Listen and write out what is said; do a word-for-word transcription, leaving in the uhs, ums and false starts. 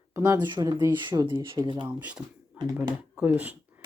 Bunlar da şöyle değişiyor diye şeyleri almıştım. Hani böyle koyuyorsun.